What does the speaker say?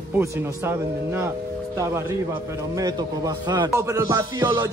Pussy no saben de nada. Estaba arriba, pero me tocó bajar. Pero el vacío lo